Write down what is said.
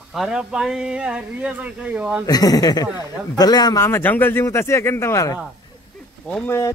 અરે પાણી રીએ તો કઈ વાંધો. ભલે આમાં જંગલ જેવું તો છે કે ને તમારે? ઓમે.